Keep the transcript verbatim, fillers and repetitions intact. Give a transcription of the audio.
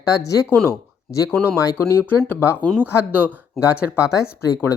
একটা যে কোনো যে কোনো মাইক্রোনিউট্রিয়েন্ট বা অনুখাদ্য গাছের পাতায় স্প্রে করে।